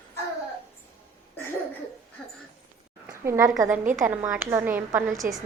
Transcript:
విన్నారు కదండి తన మాటలోనే ఏం పనులు చేసింది.